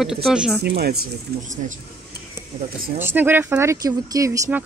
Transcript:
Это тоже. Снимается, это можно снять. Вот так вот снял. Честно говоря, фонарики в Икее весьма